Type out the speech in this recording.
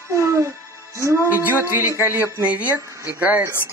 Идет великолепный век, играет.